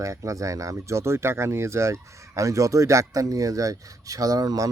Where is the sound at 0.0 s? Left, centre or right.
Right.